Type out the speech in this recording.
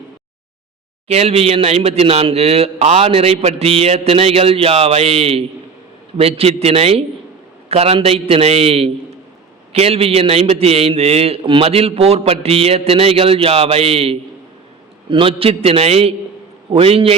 கேள்வி எண் 54. ஆ நிறை பற்றிய திணைகள் யாவை? வெட்சித்திணை, கரந்தை திணை. கேள்வி எண் 55. மதில் போர் பற்றிய திணைகள் யாவை? நொச்சித்திணை, உழிஞை.